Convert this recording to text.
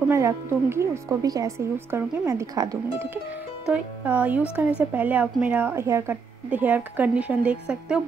मैं रख दूँगी, उसको भी कैसे यूज़ करूँगी मैं दिखा दूँगी, ठीक है। तो यूज़ करने से पहले आप मेरा हेयर का कंडीशन देख सकते हो।